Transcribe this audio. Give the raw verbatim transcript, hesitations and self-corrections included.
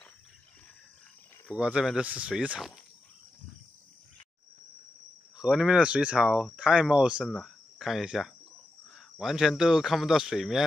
不过这边都是水草，河里面的水草太茂盛了，看一下，完全都看不到水面。